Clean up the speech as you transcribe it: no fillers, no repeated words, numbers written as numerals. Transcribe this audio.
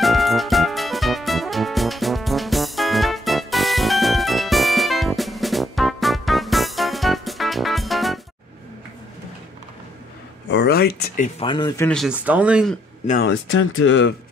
Alright, it finally finished installing. Now it's time to